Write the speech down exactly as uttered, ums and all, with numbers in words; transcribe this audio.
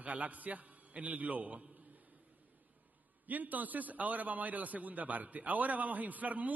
Galaxias en el globo. Y entonces ahora vamos a ir a la segunda parte. Ahora vamos a inflar mucho.